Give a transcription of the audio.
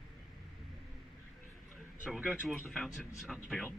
So we'll go towards the fountains and beyond.